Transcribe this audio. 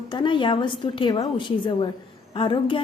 झोपताना या वस्तू ठेवा उशीजवळ. आरोग्य.